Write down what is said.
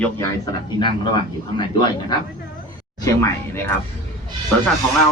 ยกย้ายสลับที่นั่งระหว่างอยู่ข้างในด้วยนะครับ เชียงใหม่นะครับ สวนสัตว์ของเรา